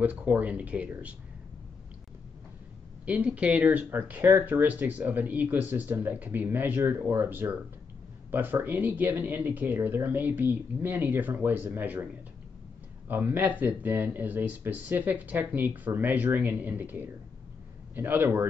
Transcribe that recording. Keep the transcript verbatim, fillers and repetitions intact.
With core indicators. Indicators are characteristics of an ecosystem that can be measured or observed. But for any given indicator, there may be many different ways of measuring it. A method, then, is a specific technique for measuring an indicator. In other words,